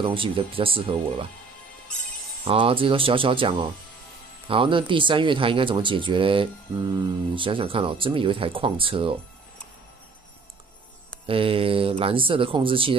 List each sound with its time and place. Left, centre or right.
0.0 s speech: right
2.4 s speech: right
11.2 s speech: right